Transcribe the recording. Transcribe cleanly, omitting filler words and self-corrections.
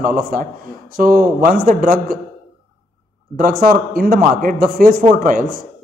All of that. So once the drugs are in the market, the phase 4 trials.